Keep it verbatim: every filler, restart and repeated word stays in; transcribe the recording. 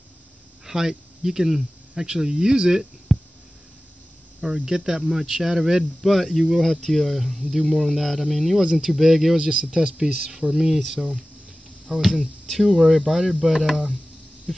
height. You can actually use it or get that much out of it, but you will have to uh, do more on that. I mean, it wasn't too big. It was just a test piece for me, so I wasn't too worried about it. But uh, if